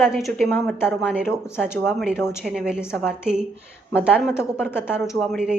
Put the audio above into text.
આજની ચૂંટણીમાં મતદારોમાં અનેરો ઉત્સાહ જોવા મળી રહ્યો છે અને વહેલી સવારથી મતદાન મથકો પર કતારો જોવા મળી રહી.